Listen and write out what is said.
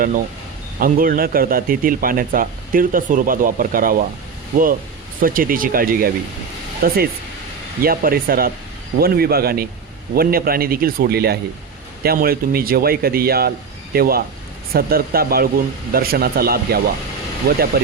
मित्रांनो, आंघोळ न करता तेथील पाण्याचा तीर्थ स्वरूपात वापर करावा व स्वच्छतेची काळजी घ्यावी. तसेच या परिसरात वन विभागाने वन्य प्राणी देखील सोडलेले आहे. त्यामुळे तुम्ही जेव्हाही कधी याल तेव्हा सतर्कता बाळगून दर्शनाचा लाभ घ्यावा व त्या.